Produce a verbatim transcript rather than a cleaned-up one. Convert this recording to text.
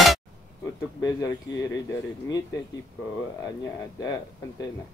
Untuk bezel kiri dari Mi sepuluh T Pro hanya ada antena.